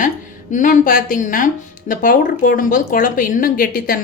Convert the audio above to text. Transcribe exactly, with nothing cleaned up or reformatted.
இன்னொன்று பார்த்தீங்கன்னா இந்த பவுட்ரு போடும்போது குழம்பு இன்னும் கெட்டித்தன்மை.